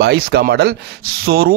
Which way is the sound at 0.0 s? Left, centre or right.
Right.